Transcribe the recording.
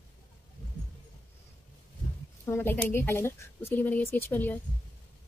हम अप्लाई करेंगे आईलाइनर, उसके लिए मैंने ये स्केच पेन लिया है।